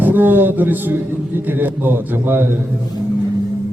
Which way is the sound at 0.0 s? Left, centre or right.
Right.